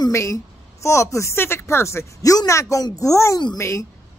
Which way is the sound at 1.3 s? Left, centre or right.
Left.